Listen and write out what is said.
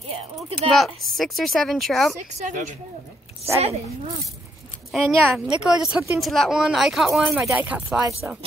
Yeah, look at that. About 6 or 7 trout. 6, 7 trout. 7. Seven. Wow. And yeah, Nicola just hooked into that one. I caught one. My dad caught 5, so.